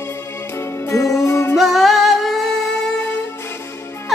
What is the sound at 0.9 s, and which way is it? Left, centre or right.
Music, left.